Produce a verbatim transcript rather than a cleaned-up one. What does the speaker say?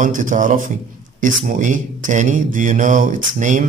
انت تعرفي اسمه إيه تاني؟ Do you know its name؟